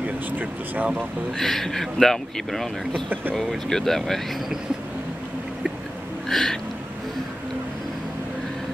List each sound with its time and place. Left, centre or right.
0.0 s speech: right
1.4 s speech: centre
6.2 s a sound: centre